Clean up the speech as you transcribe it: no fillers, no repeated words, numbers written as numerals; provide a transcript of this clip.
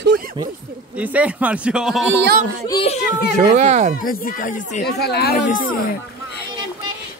Y se marchó. Y yo. Sugar. Cállese, cállese. Cállese.